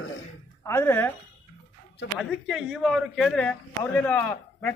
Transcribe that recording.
ಆದರೆ ಅದಕ್ಕೆ ಇವ ಅವರು ಕೇಳಿದ್ರೆ ಅವ್ರದ್ದೇನೋ.